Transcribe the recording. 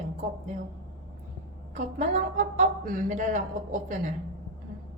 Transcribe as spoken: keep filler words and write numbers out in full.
ยงกบเร็ว กบมาลองอบอบอืมไม่ได้ลองอบอบเลยนะ